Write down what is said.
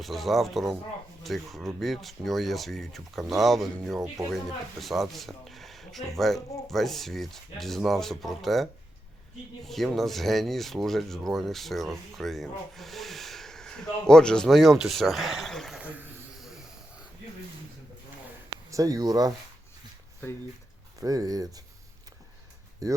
З автором цих робіт. В нього є свій YouTube канал, ви на нього повинні підписатися, щоб весь світ дізнався про те, які в нас генії служать в Збройних силах України. Отже, знайомтеся. Це Юра. Привіт. Привіт.